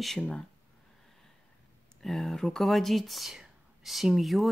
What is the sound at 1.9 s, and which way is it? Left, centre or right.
Speech, centre.